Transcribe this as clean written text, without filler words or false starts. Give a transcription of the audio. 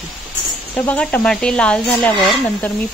तर बघा, टमाटे लाल झाल्यावर नंतर मी